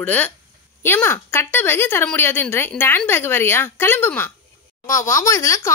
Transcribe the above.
ஏமா கட்ட பேக்கே தர முடியாதுன்ற இந்த ஹேண்ட் பேக் வேறயா? கிளம்புமா. வாமா, இதெல்லாம்.